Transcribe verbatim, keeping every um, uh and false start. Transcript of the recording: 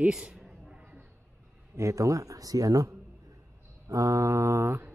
Is eto nga si ano, ah. Uh,